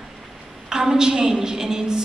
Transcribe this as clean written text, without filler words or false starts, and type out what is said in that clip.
Climate change and its